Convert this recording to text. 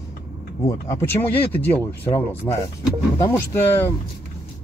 Вот. А почему я это делаю все равно, знаю? Потому что